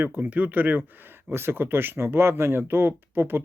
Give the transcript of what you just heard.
Комп'ютерів, високоточного обладнання до по.